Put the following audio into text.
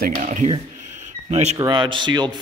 Thing out here. Nice garage, sealed.